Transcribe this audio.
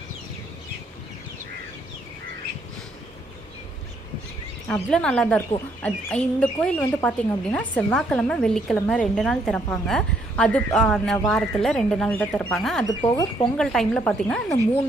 அவ்வளோ நல்லா தான் இருக்கும். இந்த கோயில் வந்து பார்த்திங்க அப்படின்னா செவ்வாய்க்கிழமை வெள்ளிக்கிழமை 2 நாள் திறப்பாங்க. அது அந்த வாரத்தில் 2 நாள் தான் திறப்பாங்க. அது போக பொங்கல் டைமில் பார்த்திங்கன்னா இந்த 3